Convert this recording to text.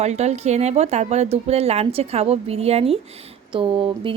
জল টল খেয়ে নেবো, তারপরে দুপুরে লাঞ্চে খাবো বিরিয়ানি। তো।